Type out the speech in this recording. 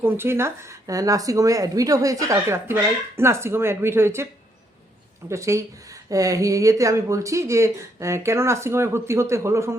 কমছেই না। নার্সিংহোমে অ্যাডমিটও হয়েছে, কালকে রাত্রিবেলায় নার্সিংহোমে অ্যাডমিট হয়েছে। তো সেই ইয়েতে আমি বলছি যে কেন নার্সিংহোমে ভর্তি হতে হলো।